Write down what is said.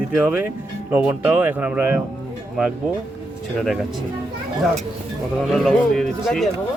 দিতে হবে। লবণটাও এখন আমরা মাখবো, সেটা দেখাচ্ছি। প্রথমে আমরা লবণ দিয়ে দিচ্ছি।